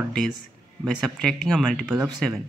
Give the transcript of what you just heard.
Days by subtracting a multiple of 7.